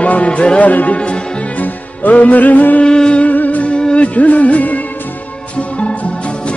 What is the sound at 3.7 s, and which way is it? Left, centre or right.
Music, left.